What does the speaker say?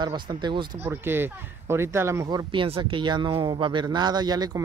Bastante gusto porque ahorita a lo mejor piensa que ya no va a haber nada. Ya le comenté.